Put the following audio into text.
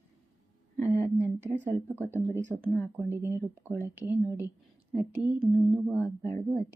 ಅದಾದ ನಂತರ ಸ್ವಲ್ಪ ಕೊತ್ತಂಬರಿ ಸೊಪ್ಪನ್ನು ಹಾಕ್ಕೊಂಡಿದ್ದೀನಿ ರುಬ್ಕೊಳ್ಳೋಕ್ಕೆ. ನೋಡಿ, ಅತಿ ನುಣ್ಣಗೂ ಆಗಬಾರ್ದು, ಅತಿ.